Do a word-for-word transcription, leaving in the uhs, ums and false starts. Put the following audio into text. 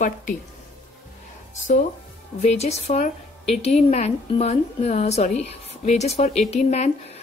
forty. So wages for eighteen man month, uh, sorry, wages for eighteen man.